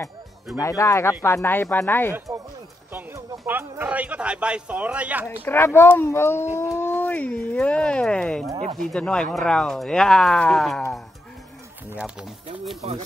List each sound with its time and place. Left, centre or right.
0.6 s speech: centre
2.1 s a sound: centre
5.4 s speech: centre
12.8 s speech: right